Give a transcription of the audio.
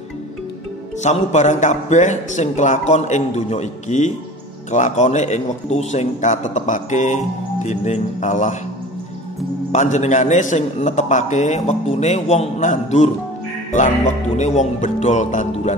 Samubarang kabeh sing kelakon ing donya iki kelakone ing wektu sing katetepake dening Allah. Panjenengane sing netepake wektune wong nandur lan wektune wong bedol tanduran.